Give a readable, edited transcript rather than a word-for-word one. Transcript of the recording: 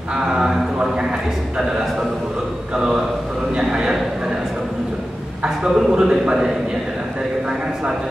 Keluarnya hadis itu adalah asbabul wurud. Kalau turunnya ayat itu adalah asbabun nuzul. Asbabul wurud daripada ini adalah dari keterangan selanjutnya.